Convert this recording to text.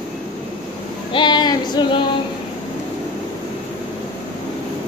Mi sono.